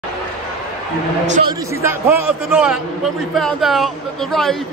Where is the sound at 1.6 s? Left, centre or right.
Centre.